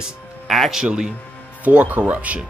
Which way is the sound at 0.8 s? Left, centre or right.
Centre.